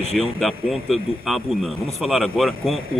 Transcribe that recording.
Região da Ponta do Abunã. Vamos falar agora com o